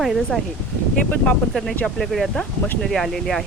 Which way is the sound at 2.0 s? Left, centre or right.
Centre.